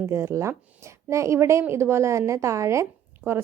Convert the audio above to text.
കയറില്ല. പിന്നെ ഇവിടെയും ഇതുപോലെ തന്നെ താഴെ കുറച്ച്.